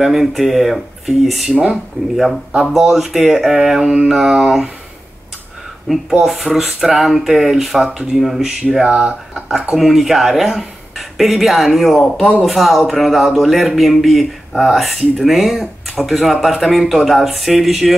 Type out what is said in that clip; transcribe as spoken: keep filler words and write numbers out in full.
Veramente fighissimo, quindi a, a volte è un, uh, un po' frustrante il fatto di non riuscire a, a comunicare. Per i piani, io poco fa ho prenotato l'Airbnb uh, a Sydney, ho preso un appartamento dal sedici.